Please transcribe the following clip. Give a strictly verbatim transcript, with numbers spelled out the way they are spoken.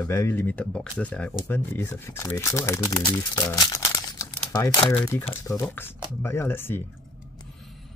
Very limited boxes that I open, it is a fixed ratio. I do believe uh, five high rarity cards per box. But yeah, let's see.